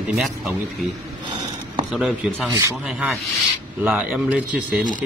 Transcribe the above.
Cm, hồng nguyên thủy. Sau đây em chuyển sang hình số 22 là em lên chia sẻ một cái.